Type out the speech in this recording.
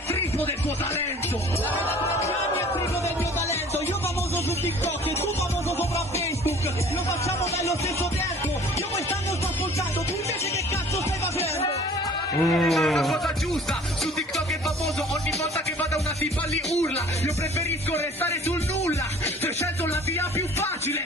Triplo del tuo talento. La metà degli anni è triplo del mio talento. Io famoso su TikTok e tu famoso sopra Facebook. Lo facciamo dallo stesso tempo. Io quest'anno sto ascoltando, tu invece che cazzo stai facendo? È una cosa giusta, su TikTok è famoso, ogni volta che vado a una tipa lì urla. Io preferisco restare sul nulla, se ho scelto la via più facile.